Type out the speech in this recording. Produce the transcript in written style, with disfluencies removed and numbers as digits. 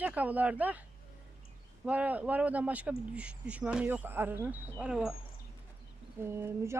Sıcak havalarda varroadan başka bir düşmanı yok arının. Varroa mücadele.